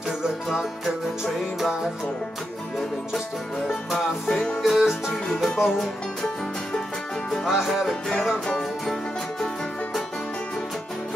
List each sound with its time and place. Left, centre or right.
1.2 s music: centre
4.3 s music: centre
4.6 s music: centre
7.5 s music: centre